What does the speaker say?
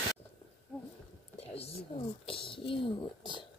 They're so cute.